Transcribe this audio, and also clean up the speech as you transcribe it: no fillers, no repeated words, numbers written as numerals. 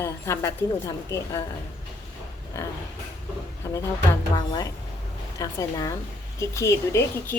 ทำแบบที่หนูทำเมื่อกี้ ทำให้เท่ากันวางไว้ ใส่น้ำขีดๆดูดิขีด